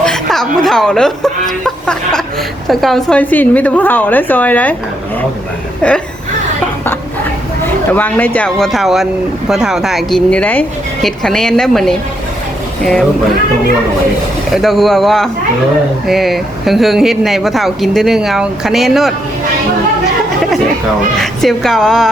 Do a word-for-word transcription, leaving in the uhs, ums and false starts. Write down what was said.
ถามผู้เฒ่าเด้อ ถ้าเก่าซอยสิ้นมีแต่ผู้เฒ่าได้ซอยได้ เนาะจังว่า ระวังได้จ้ะพ่อเฒ่าอันพ่อเฒ่าถ่ากินอยู่ได้เฮ็ดคะแนนได้มื้อนี้ เออ เออไปต้องห่วงเอาไว้ เออต้องกลัวว่า เออ เออเฮิงๆเฮ็ดในพ่อเฒ่ากินเทื่อนึงเอาคะแนนโลด เสียเก่า เสียบเก่าอ่ะ